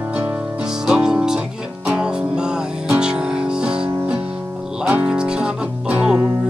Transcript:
Something to get off my chest. Life gets kinda boring.